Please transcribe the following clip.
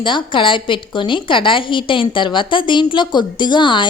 కడాయి పెట్టుకొని కడాయి హీట్ అయిన తర్వాత దీంట్లో కొద్దిగా ఆయిల్.